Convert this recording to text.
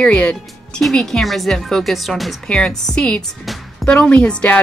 Period. TV cameras then focused on his parents' seats, but only his dad